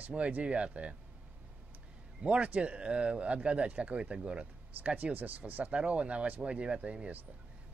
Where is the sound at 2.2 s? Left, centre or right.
Right.